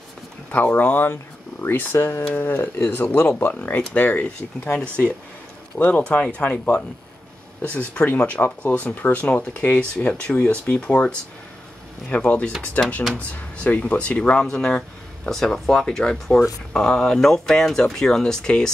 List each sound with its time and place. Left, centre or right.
0.5 s speech: left
1.8 s speech: left
8.1 s speech: left
12.2 s speech: left
12.8 s speech: left; by 18.7 s centre